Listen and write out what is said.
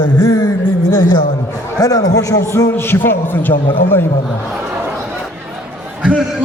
Hü mimine yani. Helal hoş olsun, şifa olsun canlar. Allah eyvallah. 40.